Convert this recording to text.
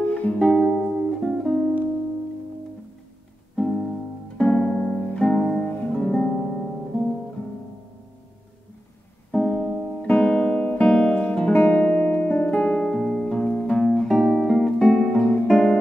(no speech)